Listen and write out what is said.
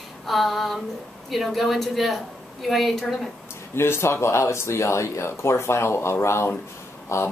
Go into the UIAA tournament. You just talk about, obviously, quarterfinal round.